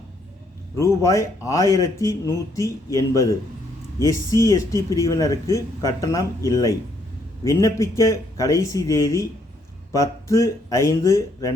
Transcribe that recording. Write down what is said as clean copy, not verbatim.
ரூபாய் 1180. SC, ST பிரிவினருக்கு கட்டணம் இல்லை. விண்ணப்பிக்க கடைசி தேதி 10/5.